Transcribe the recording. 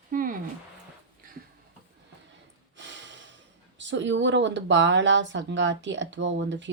So ಇವರ ಒಂದು ಬಾಳ ಸಂಗಾತಿ ಅಥವಾ ಒಂದು.